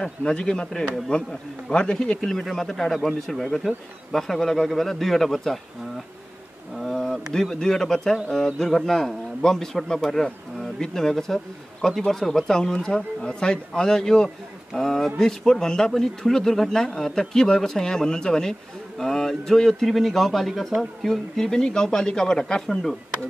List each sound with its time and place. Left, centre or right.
0.0 s a man's voice: centre
6.8 s insect: centre
7.3 s a man's voice: centre